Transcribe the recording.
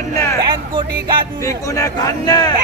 බැංකු ටිකත් විකුණ කන්න.